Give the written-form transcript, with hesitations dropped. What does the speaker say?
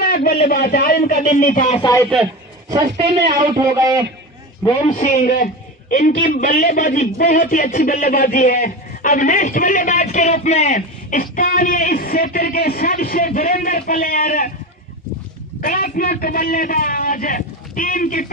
बल्लेबाज, आज इनका दिन नहीं था, शायद सस्ते में आउट हो गए भोम सिंह। इनकी बल्लेबाजी बहुत ही अच्छी बल्लेबाजी है। अब नेक्स्ट बल्लेबाज के रूप में स्थानीय इस क्षेत्र के सबसे धुरंधर प्लेयर, कलात्मक बल्लेबाज, टीम के।